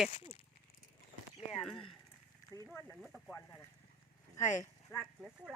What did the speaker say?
แม่นสีนวลนั่นเมื่อตะกอนพะนะ ไผ รักแม่ผู้